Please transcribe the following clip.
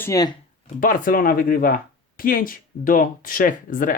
Barcelona wygrywa 5-3 z Realem.